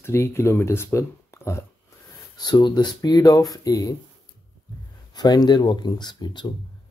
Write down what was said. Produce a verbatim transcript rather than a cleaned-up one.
three kilometers per hour. So the speed of A, find their walking speed. So